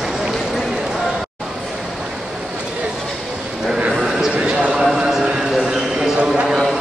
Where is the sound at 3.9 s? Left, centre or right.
Centre.